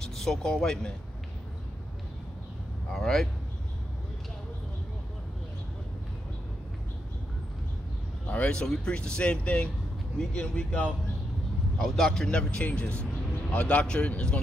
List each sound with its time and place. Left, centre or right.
0.0 s speech: centre
2.9 s speech: centre
8.3 s speech: left
11.8 s speech: centre